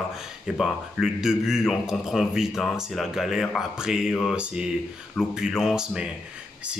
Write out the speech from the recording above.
Et ben, le début, on comprend vite, hein, c'est la galère. Après, c'est l'opulence, mais.